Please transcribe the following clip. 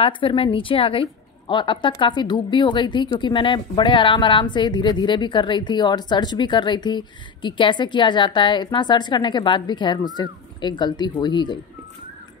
बाद फिर मैं नीचे आ गई और अब तक काफ़ी धूप भी हो गई थी, क्योंकि मैंने बड़े आराम आराम से धीरे धीरे भी कर रही थी और सर्च भी कर रही थी कि कैसे किया जाता है। इतना सर्च करने के बाद भी खैर मुझसे एक गलती हो ही गई।